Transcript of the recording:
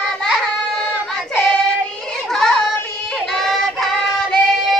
मान्छेरी धोबी।